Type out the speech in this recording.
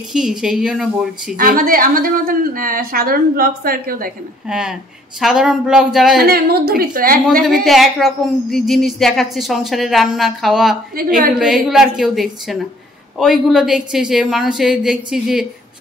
দেখি, সেই জন্য বলছি যে আমাদের মতন সাধারণ ব্লগ আর কেউ দেখে না। হ্যাঁ, সাধারণ ব্লগ যারা মানে মধ্যবিত্ত, মধ্যবিত্ত একরকম জিনিস দেখাচ্ছে, সংসারের রান্না খাওয়া, এগুলো আর কেউ দেখছে না। ওইগুলো দেখছে সে মানুষের দেখছি যে।